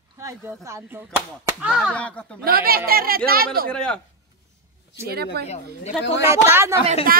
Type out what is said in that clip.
Ay, Dios santo. ¿Cómo? No me esté retando. Mire, pues. Retando me está.